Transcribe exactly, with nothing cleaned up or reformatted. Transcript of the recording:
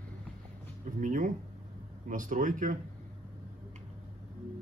В меню, настройки.